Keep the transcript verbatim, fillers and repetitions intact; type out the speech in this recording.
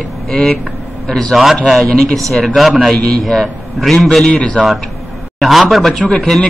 एक रिजॉर्ट है, यानी कि सैरगाह बनाई गई है, dream valley resort. यहाँ पर बच्चों के खेलने।